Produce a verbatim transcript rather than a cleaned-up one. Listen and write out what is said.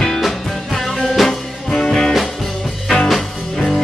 Down.